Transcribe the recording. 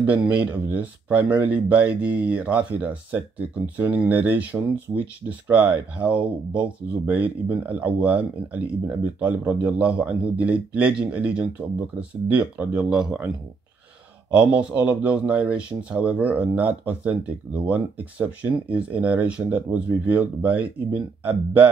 Been made of this, primarily by the Rafida sect, concerning narrations which describe how both Zubayr ibn al-Awwam and Ali ibn Abi Talib radiallahu anhu delayed pledging allegiance to Abu Bakr as-Siddiq radiallahu anhu. Almost all of those narrations, however, are not authentic. The one exception is a narration that was revealed by Ibn Abbas.